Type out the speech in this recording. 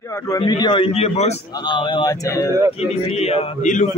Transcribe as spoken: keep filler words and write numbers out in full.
Watu wa media waingie, boss. Ah, wewe acha. Lakini pia Ili.